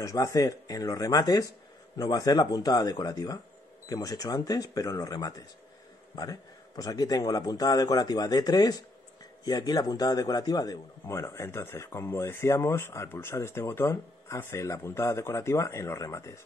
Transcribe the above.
Nos va a hacer en los remates, nos va a hacer la puntada decorativa que hemos hecho antes, pero en los remates, ¿vale? Pues aquí tengo la puntada decorativa D3 y aquí la puntada decorativa D1. Bueno, entonces, como decíamos, al pulsar este botón hace la puntada decorativa en los remates.